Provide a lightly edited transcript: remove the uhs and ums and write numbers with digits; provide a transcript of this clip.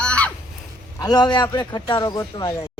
હાલો, હવે આપણે ખટારો ગોતવા જાય.